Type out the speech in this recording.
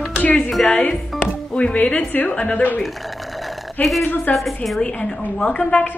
Cheers, you guys. We made it to another week. Hey babes, what's up? It's Haley and welcome back to